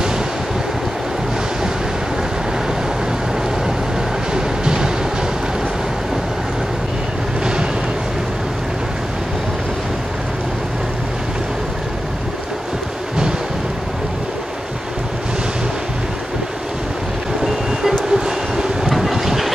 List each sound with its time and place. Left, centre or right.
4.3 s train: centre
18.1 s vehicle: centre